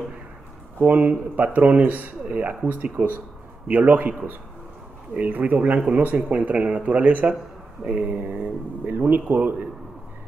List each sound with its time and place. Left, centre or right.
0.7 s speech: right